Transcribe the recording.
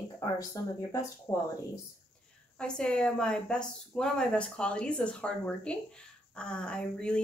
Are some of your best qualities? I say one of my best qualities is hardworking. I really